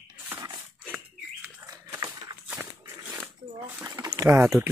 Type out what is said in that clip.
Koj tus.